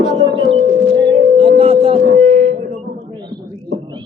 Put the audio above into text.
আচ্ছা আচ্ছা।